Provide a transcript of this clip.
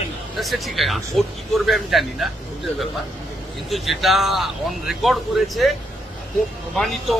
না, সে ঠিক আছে, কোর্ট কি করবে আমি জানি না, কোর্টের ব্যাপার, কিন্তু যেটা অন রেকর্ড করেছে তাতে প্রমাণিত।